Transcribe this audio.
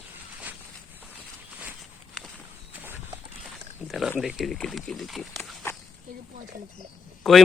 দাঁড়াও, দেখি দেখি দেখি দেখি। কই।